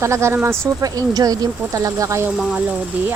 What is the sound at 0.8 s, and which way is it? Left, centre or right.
Speech, right.